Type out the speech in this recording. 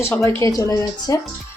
সবাই খেয়ে চলে যাচ্ছে।